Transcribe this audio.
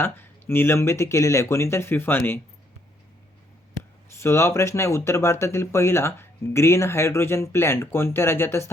निलंबित केलेले आहे. कोणी? तर फिफाने. 16वा प्रश्न आहे, उत्तर भारतातील पहिला green hydrogen plant कोणत्या राज्यात?